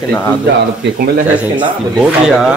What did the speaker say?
Tem cuidado, porque como ele é refinado, se bobear,